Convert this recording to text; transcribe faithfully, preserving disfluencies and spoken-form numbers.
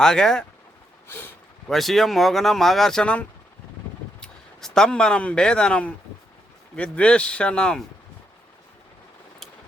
ஆக வசியம், மோகனம், ஆகர்ஷணம், ஸ்தம்பனம், பேதனம், வித்வேஷனம்.